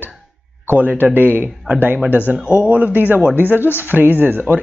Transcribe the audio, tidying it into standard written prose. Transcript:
Call it a day, a dime a dozen. All of these are what? These are just phrases or